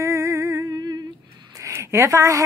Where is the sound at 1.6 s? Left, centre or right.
Right.